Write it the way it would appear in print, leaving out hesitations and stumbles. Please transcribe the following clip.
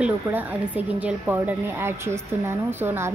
కూడా అవిసె గింజల పౌడర్ని యాడ్ చేస్తున్నాను. సో